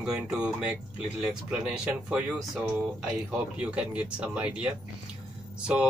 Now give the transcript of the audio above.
Going to make little explanation for you, so I hope you can get some idea. So